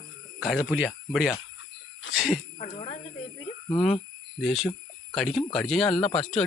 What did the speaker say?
കഴുതപ്പുലിയാ ഇവിടെയാ. ദേഷ്യം കടിക്കും, കടിച്ചു കഴിഞ്ഞാൽ നല്ല ഫസ്റ്റ്.